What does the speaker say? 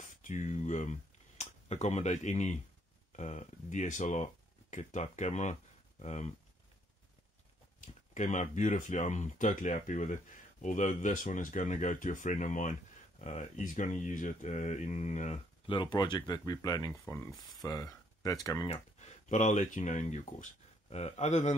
To accommodate any DSLR type camera. Came out beautifully. I'm totally happy with it. Although this one is going to go to a friend of mine. He's going to use it in a little project that we're planning for that's coming up. But I'll let you know in due course. Other than